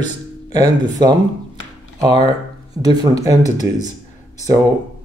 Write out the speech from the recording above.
And the thumb are different entities. So